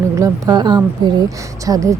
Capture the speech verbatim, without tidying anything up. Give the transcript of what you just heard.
অনেকগুলো আম পেড়ে ছাদে।